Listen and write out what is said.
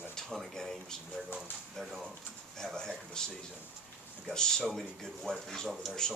A ton of games, and they're going to have a heck of a season. They've got so many good weapons over there, so